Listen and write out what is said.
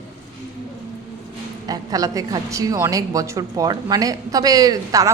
এক থালাতে খাচ্ছি অনেক বছর পর, মানে তবে তারা।